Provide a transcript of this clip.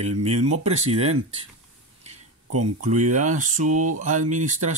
El mismo presidente, concluida su administración,